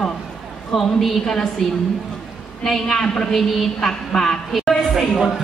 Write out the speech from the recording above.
ของดีกาฬสินธุ์ ในงานประเพณีตักบาตร ด้วยสี่บท